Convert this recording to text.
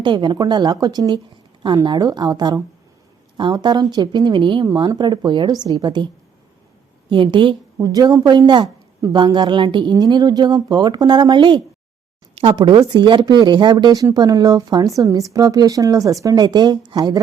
వినకుండా లాక్కొచ్చింది అన్నాడు అవతారం. అవతారం చెప్పింది విని మానుపడిపోయాడు శ్రీపతి. ఏంటి, ఉద్యోగం పోయిందా? బంగారం లాంటి ఇంజనీర్ ఉద్యోగం పోగొట్టుకున్నారా మళ్ళీ? అప్పుడు సిఆర్పి రిహాబిటేషన్ పనుల్లో ఫండ్స్ మిస్ప్రాప్రియేషన్లో సస్పెండ్ అయితే.